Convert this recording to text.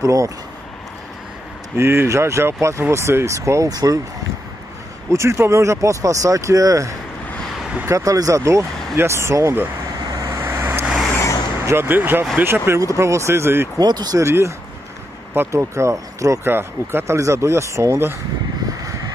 Pronto. E já já eu passo para vocês qual foi o tipo de problema. Eu já posso passar, que é o catalisador e a sonda. Já deixa a pergunta para vocês aí, quanto seria para trocar o catalisador e a sonda?